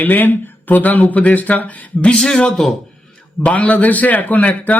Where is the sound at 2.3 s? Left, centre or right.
Left.